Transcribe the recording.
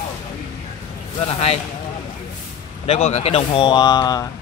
Rất là hay. Ở đây có cả cái đồng hồ.